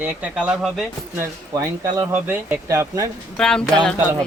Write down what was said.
একটা কালার হবে আপনার ওয়াইন কালার হবে, একটা আপনার ব্রাউন কালার হবে।